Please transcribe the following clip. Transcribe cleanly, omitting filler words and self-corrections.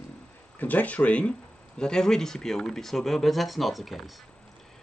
conjecturing that every DCPO would be sober, but that's not the case.